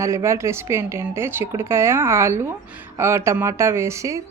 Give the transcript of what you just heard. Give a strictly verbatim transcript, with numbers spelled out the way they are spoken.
ఇవాళ రెసిపీ ఏంటంటే చిక్కుడుకాయ, ఆలు, టమాటా వేసి.